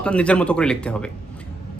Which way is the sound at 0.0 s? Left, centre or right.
Centre.